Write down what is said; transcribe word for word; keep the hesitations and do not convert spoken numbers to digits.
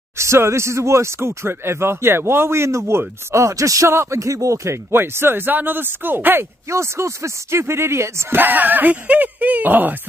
Sir, this is the worst school trip ever. Yeah, why are we in the woods? Oh, just shut up and keep walking. Wait, sir, is that another school? Hey, your school's for stupid idiots. Oh, it's